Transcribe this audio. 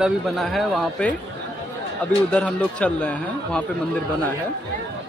भी बना है वहाँ पे, अभी उधर हम लोग चल रहे हैं, वहाँ पे मंदिर बना है।